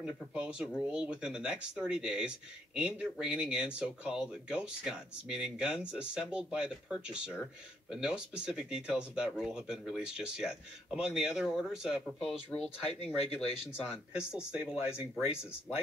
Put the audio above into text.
To propose a rule within the next 30 days aimed at reining in so-called ghost guns, meaning guns assembled by the purchaser, but no specific details of that rule have been released just yet. Among the other orders, a proposed rule tightening regulations on pistol stabilizing braces.